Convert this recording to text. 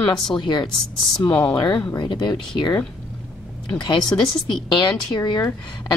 Muscle here, it's smaller, right about here. Okay, so this is the anterior and